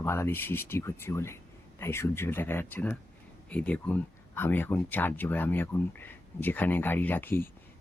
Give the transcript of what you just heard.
বাধা দিয়ে সৃষ্টি করছি বলে তাই সূর্যটা দেখা যাচ্ছে না। এই দেখুন, আমি এখন চার্জ, আমি এখন যেখানে গাড়ি রাখি।